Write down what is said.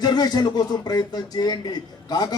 రిజర్వేషన్ల కోసం ప్రయత్నం చేయండి. కాక.